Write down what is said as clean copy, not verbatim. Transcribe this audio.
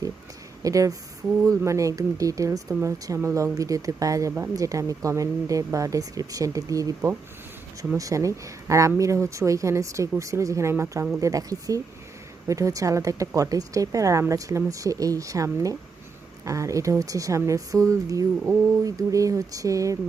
এটার ফুল মানে একদম ডিটেলস তোমরা হচ্ছে আমার লং ভিডিওতে পাওয়া যাবা, যেটা আমি কমেন্টে বা ডেসক্রিপশনটে দিয়ে দিব, সমস্যা নেই। আর আম্মিরা হচ্ছে ওইখানে স্টে করছিল যেখানে আমি মাত্র আঙুল দিয়ে দেখাইছি, ওইটা হচ্ছে আলাদা একটা কটেজ টাইপের। আর আমরা ছিলাম হচ্ছে এই সামনে। আর এটা হচ্ছে সামনের ফুল ভিউ। ওই দূরে হচ্ছে।